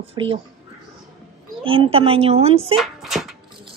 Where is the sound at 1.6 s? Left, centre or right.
Centre.